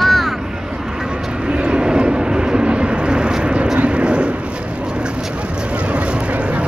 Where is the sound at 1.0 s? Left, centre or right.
Right.